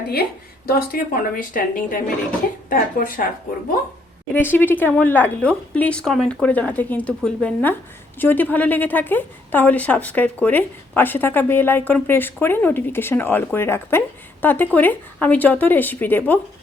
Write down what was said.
দিয়ে 10 থেকে 15 minute standing টাইমে রেখে তারপর সার্ভ করব। রেসিপিটি কেমন লাগলো প্লিজ কমেন্ট করে জানাতে কিন্তু ভুলবেন না। যদি ভালো লেগে থাকে তাহলে সাবস্ক্রাইব করে পাশে থাকা bell icon press করে নোটিফিকেশান অল করে রাখবেন, তাতে করে আমি যত রেসিপি দেব।